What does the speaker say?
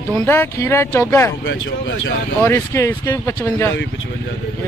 दोंदा है, खीरा है, चौगा है? चौका। और इसके भी 55। भी 55।